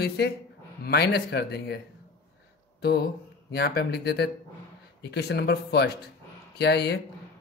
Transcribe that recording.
इसे माइनस कर देंगे। तो यहाँ पे हम लिख देते हैं equation number first, क्या है ये?